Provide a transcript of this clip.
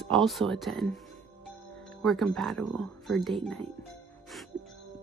Also a 10. We're compatible for date night.